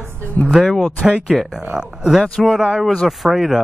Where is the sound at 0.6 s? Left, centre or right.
Centre.